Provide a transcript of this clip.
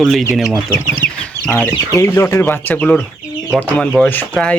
40 দিনের মতো। আর এই লটের বাচ্চাগুলোর বর্তমান বয়স প্রায়